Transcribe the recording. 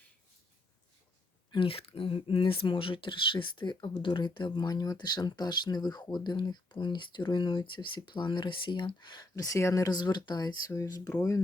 Не зможуть рашисти обдурити, обманювати, шантаж не виходить в них, повністю руйнуються всі плани росіян. Росіяни розвертають свою зброю.